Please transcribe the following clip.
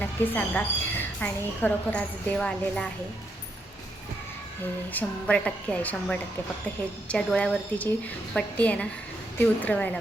नक्की सांगा. आणि खरोखर आज देव आलेला आहे, हे 100% आहे, 100%. फक्त हे ज्या डोळ्यावरती जी पट्टी आहे ना ती उतरवायला.